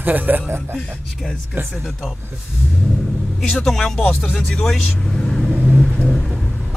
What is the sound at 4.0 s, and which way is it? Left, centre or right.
Speech, left.